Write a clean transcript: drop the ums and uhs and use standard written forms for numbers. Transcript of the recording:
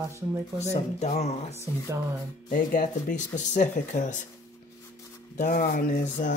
Some Dawn. Some Dawn. They got to be specific because Dawn is.